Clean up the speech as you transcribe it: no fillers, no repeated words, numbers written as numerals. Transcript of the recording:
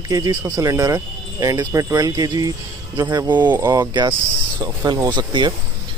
kg का cylinder है and इसमें 12 kg जो है वो गैस फिल हो सकती है।